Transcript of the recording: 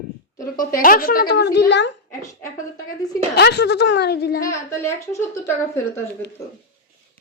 তোর কত? 100 না তোমার দিলাম। 1000 টাকা দিছি না? 100 তো তোমারই দিলাম। হ্যাঁ, তাহলে 170 টাকা ফেরত আসবে তো।